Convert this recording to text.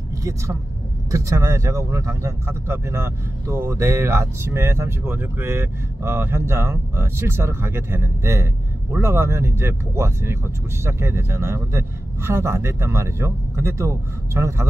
이게 참 그렇잖아요. 제가 오늘 당장 카드값이나 또 내일 아침에 35 원주교회 현장 실사를 가게 되는데 올라가면 이제 보고 왔으니 건축을 시작해야 되잖아요. 근데 하나도 안 됐단 말이죠. 근데 또 저녁